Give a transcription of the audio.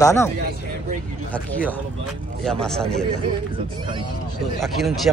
Dá não. Aqui, ó, é a maçaneta. Aqui não tinha.